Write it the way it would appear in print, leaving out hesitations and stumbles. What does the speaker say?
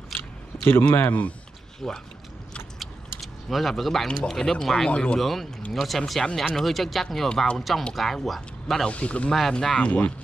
Thịt nó mềm. Ủa. Nói thật với các bạn, cái lớp ngoài mình nướng nó xém xém thì ăn nó hơi chắc chắc, nhưng mà vào bên trong một cái, ủa, bắt đầu thịt nó mềm ra. Ủa.